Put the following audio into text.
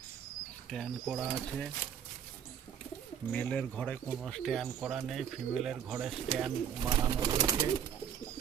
Stand করা আছে। মেলের ঘরে কোনো স্ট্যান্ড করা নেই, ফিমেলের ঘরে স্ট্যান্ড বানানো রয়েছে।